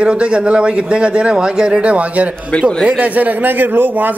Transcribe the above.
होते हैं कि अंदर भाई कितने का दे रहे हैं, वहाँ क्या रेट है, वहाँ क्या रेट। तो रेट ऐसे रखना है कि लोग वहाँ।